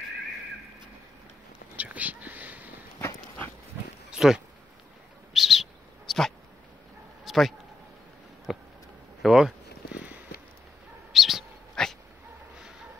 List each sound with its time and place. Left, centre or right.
1.8 s whispering: right
4.1 s a sound: centre
5.3 s bird: centre
7.2 s a sound: centre
9.2 s speech: centre
9.9 s clip-clop: right
11.1 s bird: centre
11.7 s dog: centre